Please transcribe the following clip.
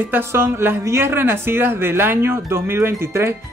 Estas son las 10 renacidas del año 2023.